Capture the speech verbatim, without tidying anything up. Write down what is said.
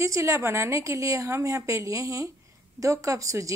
चीला बनाने के लिए हम यहाँ पे लिए हैं दो कप सूजी।